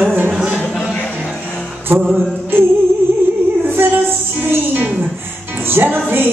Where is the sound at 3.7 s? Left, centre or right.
Right.